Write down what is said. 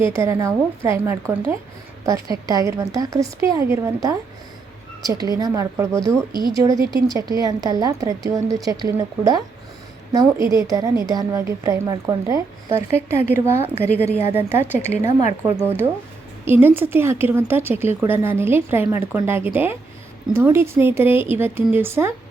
ಇದೇ ಥರ ನಾವು ಫ್ರೈ ಮಾಡಿಕೊಂಡ್ರೆ ಪರ್ಫೆಕ್ಟ್ ಆಗಿರುವಂಥ ಕ್ರಿಸ್ಪಿ ಆಗಿರುವಂಥ ಚಕ್ಲಿನ ಮಾಡ್ಕೊಳ್ಬೋದು. ಈ ಜೋಳದ ಹಿಟ್ಟಿನ ಚಕ್ಲಿ ಅಂತಲ್ಲ, ಪ್ರತಿಯೊಂದು ಚಕ್ಲಿನೂ ಕೂಡ ನಾವು ಇದೇ ಥರ ನಿಧಾನವಾಗಿ ಫ್ರೈ ಮಾಡಿಕೊಂಡ್ರೆ ಪರ್ಫೆಕ್ಟ್ ಆಗಿರುವ ಗರಿ ಗರಿಯಾದಂಥ ಚಕ್ಲಿನ ಮಾಡ್ಕೊಳ್ಬೋದು. ಇನ್ನೊಂದು ಸತಿ ಹಾಕಿರುವಂಥ ಚಕ್ಲಿ ಕೂಡ ನಾನಿಲ್ಲಿ ಫ್ರೈ ಮಾಡ್ಕೊಂಡಾಗಿದೆ. ನೋಡಿ ಸ್ನೇಹಿತರೆ, ಇವತ್ತಿನ ದಿವಸ.